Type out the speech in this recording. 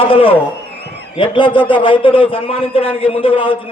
ఎడ్ల జత రైతులు సన్మానించడానికి ముందుకు రావాల్సింది.